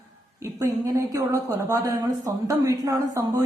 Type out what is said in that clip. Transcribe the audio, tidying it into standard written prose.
ഇപ്പൊ ഇങ്ങനെയൊക്കെയുള്ള കൊലപാതകങ്ങൾ സ്വന്തം വീട്ടിലാണ്.